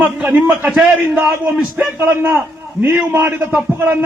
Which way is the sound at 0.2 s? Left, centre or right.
Right.